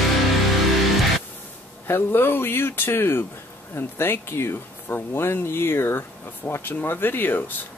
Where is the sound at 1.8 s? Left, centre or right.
Left.